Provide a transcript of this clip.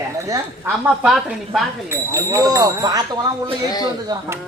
அம்மா பாத்துக்க, நீ பாக்கலையே. ஐயோ, பார்த்தவங்களாம் உள்ள ஏற்றி வந்துக்கிறான்.